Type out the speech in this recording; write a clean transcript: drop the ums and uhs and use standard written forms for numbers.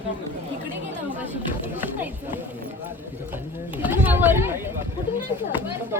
इकडे गेला मग. कुठून जायचं?